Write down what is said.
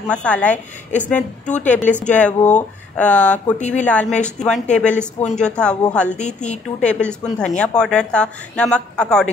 मसाला है। इसमें 2 table spoon जो है वो कुटी हुई लाल मिर्च थी, 1 टेबल स्पून जो था वो हल्दी थी, 2 टेबल स्पून धनिया पाउडर था, नमक अकॉर्डिंग।